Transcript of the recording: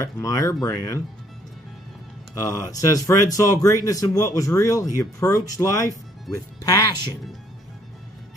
Meyer brand. It says Fred saw greatness in what was real. He approached life with passion.